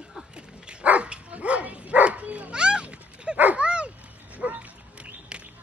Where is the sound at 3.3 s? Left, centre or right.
Right.